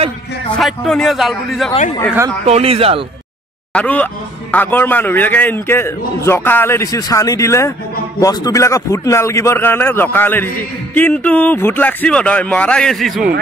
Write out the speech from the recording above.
চাইটনীয়া জাল বুলি যে কয়, এইখন টনি জাল। আৰু আগৰ মানুহবিলাকে এনেকে জকা আলে দিছিল, চানি দিলে বস্তুবিলাকক ভূত নালগিবৰ কাৰণে জকা আলে দিছিল। কিন্তু ভূত লাগছি বোধহয়, মাৰা গেছিচোন।